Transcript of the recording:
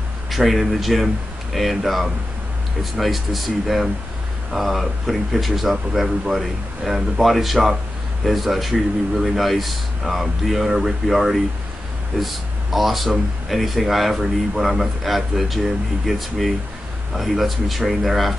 Train in the gym, and it's nice to see them putting pictures up of everybody. And the Body Shop has treated me really nice. The owner, Rick Biardi, is awesome. Anything I ever need when I'm at the gym, he gets me. He lets me train there after.